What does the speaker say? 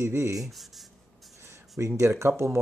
TV, we can get a couple more.